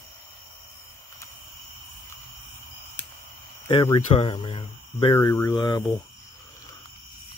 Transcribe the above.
Every time, man. Very reliable.